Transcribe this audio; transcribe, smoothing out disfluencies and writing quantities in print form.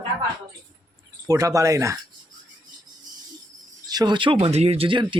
ફોટા પાડાય ના. શું શું બંધ થઈ ગયું? જોજે.